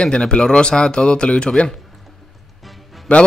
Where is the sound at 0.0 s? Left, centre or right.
Left.